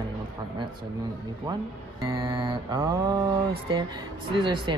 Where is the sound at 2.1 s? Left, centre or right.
Centre.